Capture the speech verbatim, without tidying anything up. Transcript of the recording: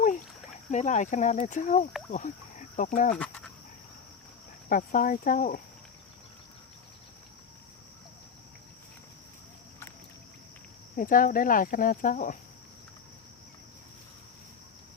ย ได้หลายขนาดเลยเจ้าโอ้ยตกน้ำ ปลาสร้อยเจ้า นี่เจ้าได้หลายขนาดเจ้า